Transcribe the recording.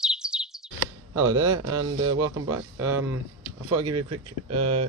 Hello there, and welcome back. I thought I'd give you a quick